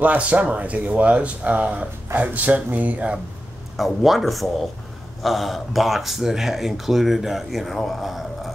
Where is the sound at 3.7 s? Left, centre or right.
Centre.